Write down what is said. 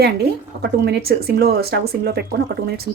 అండి. ఒక 2 మినిట్స్ సిమ్లో, స్టవ్ సిమ్లో పెట్టుకొని ఒక 2 మినిట్స్.